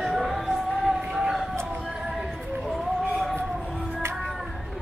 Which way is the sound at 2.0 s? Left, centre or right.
Centre.